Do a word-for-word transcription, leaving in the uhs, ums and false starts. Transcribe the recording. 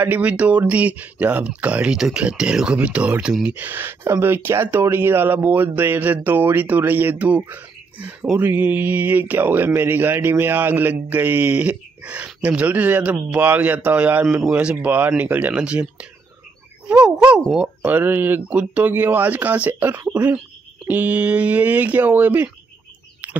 गाड़ी भी तोड़ दी। अब गाड़ी तो क्या तेरे को भी तोड़ दूंगी। अब क्या तोड़ेगी साला, बहुत देर से तोड़ ही तो रही है तू। और ये, ये क्या हो गया, मेरी गाड़ी में आग लग गई। हम जल्दी से जाते भाग जाता हूँ यार, मेरे को यहाँ से बाहर निकल जाना चाहिए। वो वो वो अरे कुत्तों की आवाज़ कहाँ से? अरे ये ये ये क्या हो गया भाई?